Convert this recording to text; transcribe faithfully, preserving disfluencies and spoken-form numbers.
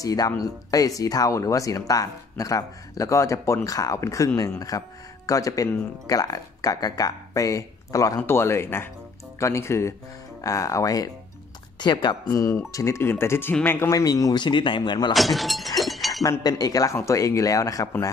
สีดำเอ้ยสีเทาหรือว่าสีน้ำตาลนะครับแล้วก็จะปนขาวเป็นครึ่งหนึ่งนะครับก็จะเป็นกระกะกะกะไปตลอดทั้งตัวเลยนะ ก็นี่คืออ่าเอาไว้ เทียบกับงูชนิดอื่นแต่ที่จริงแม่งก็ไม่มีงูชนิดไหนเหมือนมาหรอก มันเป็นเอกลักษณ์ของตัวเองอยู่แล้วนะครับผมนะ